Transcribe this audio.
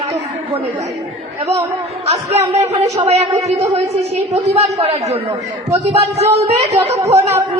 বনে যায়। এবং আজকে আমরা এখানে সবাই একত্রিত হয়েছি সেই প্রতিবাদ করার জন্য। প্রতিবাদ চলবে যতক্ষণ আপনি।